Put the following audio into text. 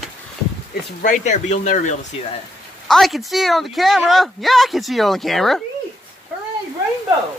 It's right there, but you'll never be able to see that. I can see it on the camera. Yeah, I can see it on the camera. Hooray, rainbow!